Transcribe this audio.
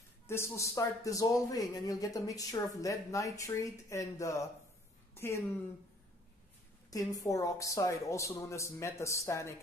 This will start dissolving and you'll get a mixture of lead nitrate and tin 4 oxide, also known as metastannic